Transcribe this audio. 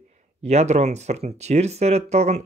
Ядроның сыртын теріс зарядталған.